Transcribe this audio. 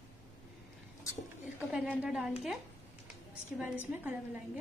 इसको पहले अंदर डाल के उसके बाद इसमें कलर मिलाएंगे।